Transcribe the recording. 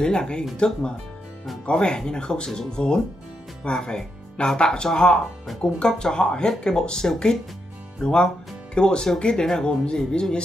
Đấy là cái hình thức mà có vẻ như là không sử dụng vốn và phải đào tạo cho họ, phải cung cấp cho họ hết cái bộ sale kit, đúng không? Cái bộ sale kit đấy là gồm gì? Ví dụ như.